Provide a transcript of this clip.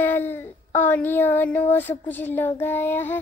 Onion वो सब कुछ लगाया है।